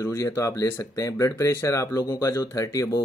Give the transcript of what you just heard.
जरूरी है तो आप ले सकते हैं। ब्लड प्रेशर आप लोगों का जो 30 अबोव।